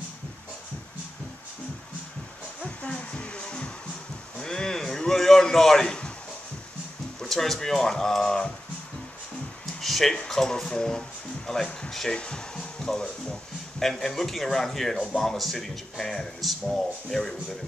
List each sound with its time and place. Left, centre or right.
2.6 s music: left
4.4 s a sound: centre
7.2 s speech: centre
9.8 s speech: centre
12.2 s speech: centre